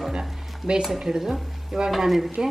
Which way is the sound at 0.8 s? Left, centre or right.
Centre.